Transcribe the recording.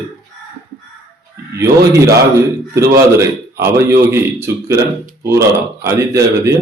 யோகி ராகு திருவாதிரை, அவயோகி சுக்கிரன் பூராடம், அதிதேவதை.